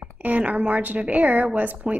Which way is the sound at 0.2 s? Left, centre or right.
Right.